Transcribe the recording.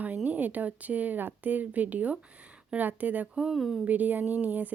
হয়নি। এটা হচ্ছে রাতের ভিডিও। রাতে দেখো বিরিয়ানি নিয়ে এসে।